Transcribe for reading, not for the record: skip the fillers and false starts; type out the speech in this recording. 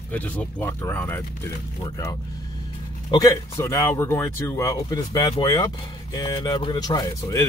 I just walked around. I didn't work out. Okay, so now we're going to open this bad boy up, and we're going to try it. So it